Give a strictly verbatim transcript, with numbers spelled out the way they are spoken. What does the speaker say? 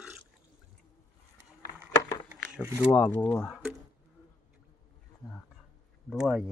Щоб два було. Так, два є.